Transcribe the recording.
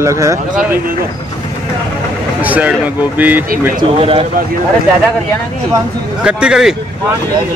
अलग है। इस साइड में गोभी, मिर्ची वगैरह। अरे ज्यादा कर। कत्ती करी।